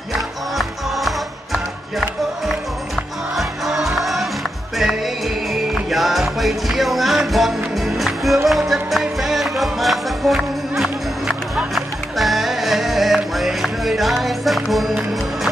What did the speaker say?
อย่าออดออดอย่าโอ้ ออดออดไป อยากไปเที่ยวงานบอล เพื่อเราจะได้แฟนกลับมาสักคน แต่ ไม่เคยได้สักคน